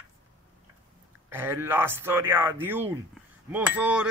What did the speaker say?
È la storia di un motore.